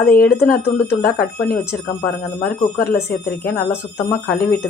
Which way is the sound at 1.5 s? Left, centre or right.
Centre.